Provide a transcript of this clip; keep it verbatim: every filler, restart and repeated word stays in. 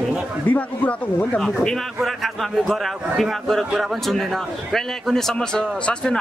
बिमाको कुरा त हो नि त, मुख्य बिमाको कुरा खासमा हामी गरेर बिमाको कुरा पनि सुन्दैन, कहिले कुनै समस्या सस्पेन्ड।